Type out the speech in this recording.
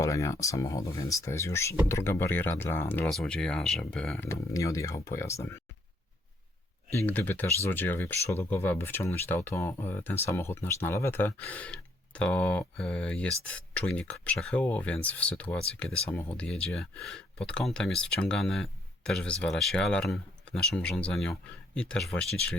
Palenia samochodu, więc to jest już druga bariera dla złodzieja, żeby nie odjechał pojazdem. I gdyby też złodziejowi przyszło do głowy, aby wciągnąć to auto, ten samochód nasz na lawetę, to jest czujnik przechyłu, więc w sytuacji, kiedy samochód jedzie pod kątem, jest wciągany, też wyzwala się alarm w naszym urządzeniu i też właściciel